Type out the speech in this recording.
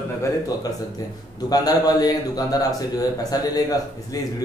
न करे तो कर सकते हैं। दुकानदार पर लेंगे, दुकानदार आपसे जो है पैसा ले लेगा, इसलिए इस वीडियो।